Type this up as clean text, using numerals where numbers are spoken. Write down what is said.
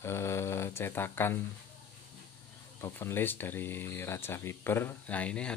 cetakan bobbin lace dari Raja Fiber. Nah, ini.